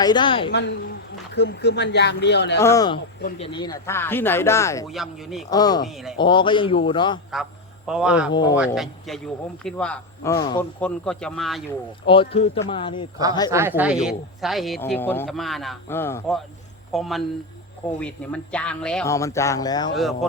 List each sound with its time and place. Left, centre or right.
0.0 s speech: centre
0.5 s speech: left
2.6 s speech: centre
4.9 s speech: centre
5.5 s speech: centre
5.9 s speech: centre
6.1 s speech: centre
7.9 s speech: centre
8.3 s speech: centre
8.5 s speech: centre
12.0 s speech: centre
13.5 s speech: centre